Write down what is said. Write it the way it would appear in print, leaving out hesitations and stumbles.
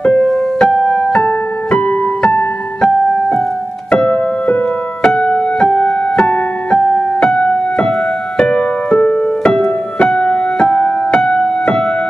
(no speech)